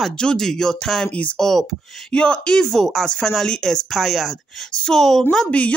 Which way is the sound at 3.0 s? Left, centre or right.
Centre.